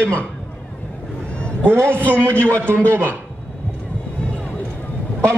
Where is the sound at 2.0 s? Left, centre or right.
Left.